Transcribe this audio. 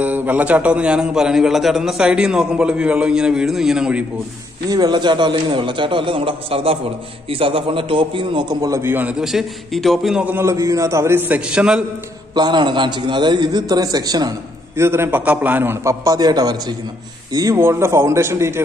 വെള്ളച്ചാട്ടം എന്ന് ഞാനങ്ങ് പറയണം. ഈ വെള്ളച്ചാട്ടത്തിന്റെ സൈഡിൽ നിന്ന് നോക്കുമ്പോൾ ഈ വെള്ളം ഇങ്ങനെ വീഴുന്നു, ഇങ്ങനെ ഒഴുകി പോകുന്നു. ഈ വെള്ളച്ചാട്ടം അല്ലെങ്കിൽ വെള്ളച്ചാട്ടം അല്ല, നമ്മുടെ സർദാ ഫോൾ. ഈ സർദാ ഫോളിന്റെ ടോപ്പിൽ നിന്ന് നോക്കുമ്പോഴുള്ള വ്യൂ ആണ് ഇത്. പക്ഷേ ഈ ടോപ്പിൽ നിന്ന് നോക്കുന്നുള്ള വ്യൂവിനകത്ത് അവർ സെക്ഷണൽ പ്ലാനാണ് കാണിച്ചിരിക്കുന്നത്. അതായത് ഇത് ഇത്രയും സെക്ഷനാണ്, ഇത് ഇത്രയും പക്കാ പ്ലാനുമാണ്, പപ്പാതിയായിട്ടാണ് വരച്ചിരിക്കുന്നത്. ഈ വോളിന്റെ ഫൗണ്ടേഷൻ ഡീറ്റെയിൽ.